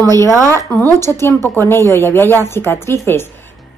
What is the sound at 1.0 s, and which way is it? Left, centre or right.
A woman's voice, left.